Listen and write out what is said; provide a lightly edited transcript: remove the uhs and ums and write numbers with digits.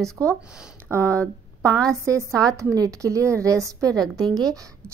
इसको 5 से 7 मिनट के लिए रेस्ट पे रख देंगे।